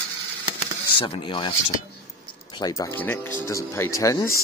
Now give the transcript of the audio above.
70 I have to play back in it because it doesn't pay tens.